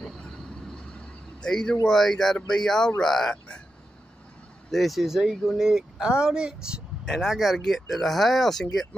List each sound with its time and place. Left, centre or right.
0.3 s vehicle: centre
1.9 s speech: centre
4.6 s speech: centre
7.2 s speech: centre